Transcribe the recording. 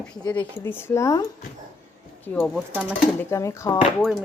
ফ্রিজে রেখে দিয়েছিলাম। কি অবস্থা, আমার ছেলেকে আমি খাওয়াবো।